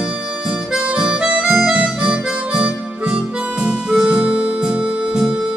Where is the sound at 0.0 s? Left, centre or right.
Centre.